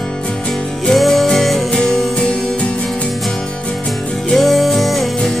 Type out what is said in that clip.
Yeah. Yeah.